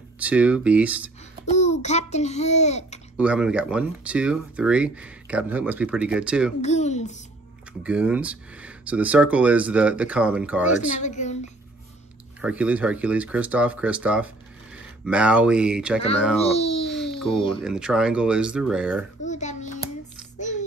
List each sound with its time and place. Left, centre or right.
0.2 s speech: centre
1.5 s a child's voice: centre
3.2 s speech: centre
6.6 s a child's voice: centre
7.8 s speech: centre
11.0 s a child's voice: left
12.4 s speech: centre
16.3 s a child's voice: centre
16.9 s a sound: centre
17.6 s speech: centre
19.2 s a sound: left
20.3 s child singing: left